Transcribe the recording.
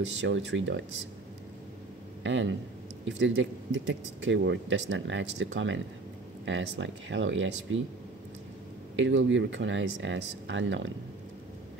Show three dots. And if the detected keyword does not match the command, as like hello ESP, it will be recognized as unknown.